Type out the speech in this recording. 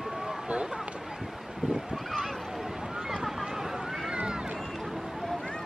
Ball.